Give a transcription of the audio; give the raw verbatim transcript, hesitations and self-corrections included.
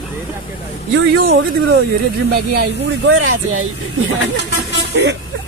यो यो हो कि तिम्रो हेरे ड्रिम बाइक यहाँ उडी गइरहेको छ यहाँ।